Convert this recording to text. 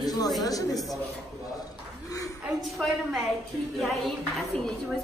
De Los Angeles? A gente foi no Mac e aí, assim, gente, eu vou